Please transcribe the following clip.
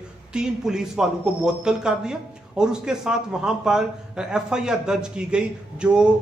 3 police वालों को मुअत्तल कर दिया और उसके साथ वहां पर FIR दर्ज की गई जो।